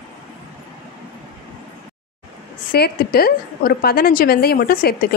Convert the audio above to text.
சேர்த்துட்டு ஒரு 15 வெந்தயம் மட்டும் சேர்த்துக்கலாம்.